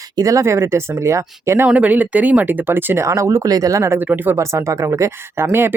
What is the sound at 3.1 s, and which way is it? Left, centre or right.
Speech, right.